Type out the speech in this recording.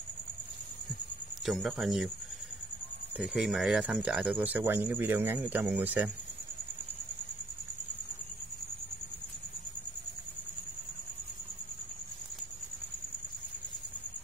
Trùng rất là nhiều. Thì khi mà ra thăm trại tụi tôi sẽ quay những cái video ngắn cho mọi người xem.